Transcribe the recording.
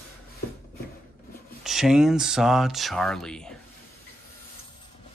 Chainsaw Charlie.